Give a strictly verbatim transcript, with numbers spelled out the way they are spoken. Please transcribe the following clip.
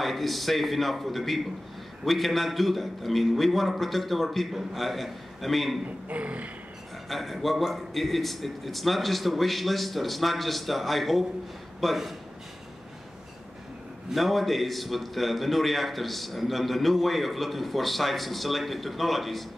Is safe enough for the people. We cannot do that. I mean, we want to protect our people. I, I mean, I, what, what, it's, it, it's not just a wish list, or it's not just a I hope, but nowadays with the, the new reactors and, and the new way of looking for sites and selecting technologies,